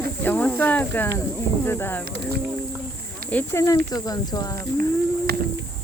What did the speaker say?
영어 수학은 힘들다하고 예체능 쪽은 좋아하고.